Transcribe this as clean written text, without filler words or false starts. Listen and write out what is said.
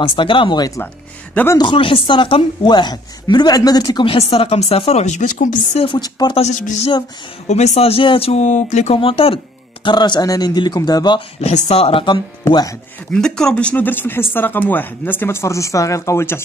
انستغرام وغيطلع لك. دابا ندخلوا الحصة رقم 1. من بعد ما درت لكم الحصة رقم 0 وعجبتكم بزاف وتبارطاجات بزاف وميساجات و les commentaires، قررت انني ندير لكم دابا الحصة رقم 1. نذكروا بشنو درت في الحصة رقم 1، الناس اللي ما تفرجوش فيها غير لقاو لتحت.